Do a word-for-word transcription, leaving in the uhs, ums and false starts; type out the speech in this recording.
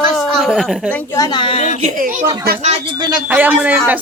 Thank you, anak. Kwarta ka, di Hayaan mo na yung cash.